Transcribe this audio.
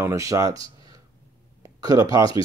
Shots. Could have possibly